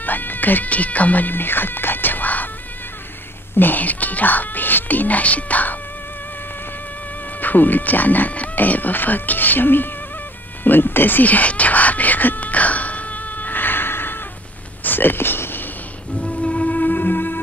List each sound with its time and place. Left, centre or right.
0.0 s speech: left
3.5 s speech: left
7.3 s speech: left
10.6 s a sound: left
16.2 s music: centre; by 17.4 s left